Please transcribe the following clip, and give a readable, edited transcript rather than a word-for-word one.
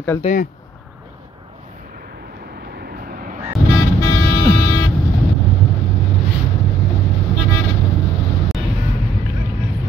निकलते हैं।